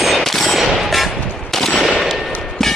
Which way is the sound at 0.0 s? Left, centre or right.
Centre.